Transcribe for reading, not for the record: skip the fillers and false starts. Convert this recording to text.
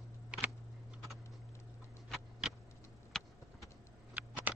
(no speech)